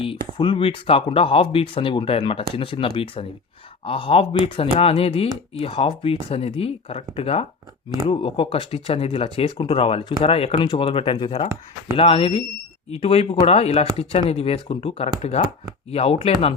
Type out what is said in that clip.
Full beats కాకుండా half beats అనేవి ఉంటాయన్నమాట, చిన్న చిన్న బీట్స్ అనేవి. ఆ హాఫ్ బీట్స్ అనేది ఈ హాఫ్ బీట్స్ అనేది కరెక్ట్గా మీరు ఒక్కొక్క స్టిచ్ అనేది ఇలా చేసుకుంటూ రావాలి. చూసారా ఎక్కడి నుంచి మొదలు పెట్టాను చూసారా? ఇలా అనేది ఇటువైపు కూడా ఇలా స్టిచ్ అనేది వేసుకుంటూ కరెక్ట్గా ఈ అవుట్లైన్.